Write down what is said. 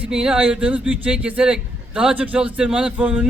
Çiftliğine ayırdığınız bütçeyi keserek daha çok çalıştırmanın formülünü